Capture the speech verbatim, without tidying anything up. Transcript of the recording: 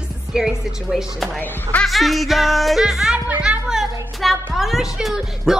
Scary situation, like. I, See, guys? I, I, I, I will grab all your shoes.